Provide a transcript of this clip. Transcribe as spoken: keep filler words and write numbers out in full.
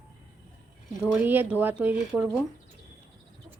ধরিয়ে ধোয়া তৈরি করব।